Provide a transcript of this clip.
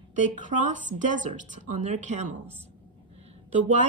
They cross deserts on their camels. The